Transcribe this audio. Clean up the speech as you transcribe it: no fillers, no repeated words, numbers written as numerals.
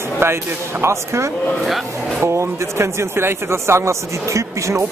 Bei der ASKÖ. Ja. Und jetzt können Sie uns vielleicht etwas sagen, was so die typischen